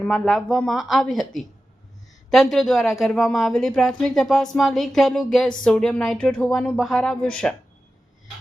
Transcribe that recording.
લાવવામાં આવી હતી. તંત્ર દ્વારા કરવામાં આવેલી પ્રાથમિક તપાસમાં લીક થયેલું gas sodium nitrate હોવાનું બહાર આવ્યું છે.